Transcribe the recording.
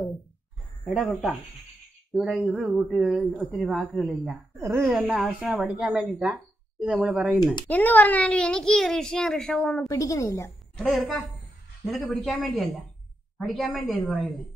എടാ കുട്ടാ, ഇവിടെ ഇറ് കൂട്ടി ഒത്തിരി വാക്കുകളില്ല. റ് എന്ന അക്ഷരം പഠിക്കാൻ വേണ്ടിയിട്ടാണ് ഇത് നമ്മൾ പറയുന്നത്. എന്ന് പറഞ്ഞാലും എനിക്ക് ഈ ഋഷിയും ഋഷവും ഒന്നും പിടിക്കുന്നില്ല. എടാ ചെറുക്കാ, നിനക്ക് പിടിക്കാൻ വേണ്ടിയല്ല, പഠിക്കാൻ വേണ്ടിയാണ് ഇത് പറയുന്നത്.